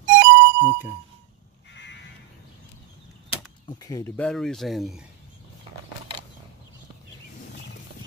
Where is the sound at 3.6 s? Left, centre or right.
Centre.